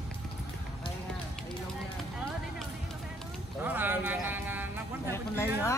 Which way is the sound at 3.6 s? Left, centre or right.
Centre.